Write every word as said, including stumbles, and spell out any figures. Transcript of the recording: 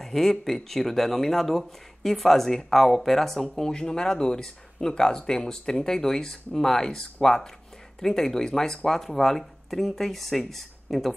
Repetir o denominador e fazer a operação com os numeradores. No caso, temos trinta e dois mais quatro. trinta e dois mais quatro vale trinta e seis. Então,